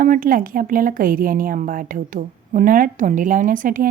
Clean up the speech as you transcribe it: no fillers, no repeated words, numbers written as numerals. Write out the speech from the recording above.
म्हटला की आपल्याला कैरी आणि आंबा आठवतो. उन्हाळ्यात तोंडी लावण्यासाठी.